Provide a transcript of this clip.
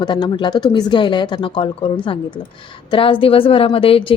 मग त्यांना म्हटलं आता तुम्हीच घ्यायला या, त्यांना कॉल करून सांगितलं. तर आज दिवसभरामध्ये जे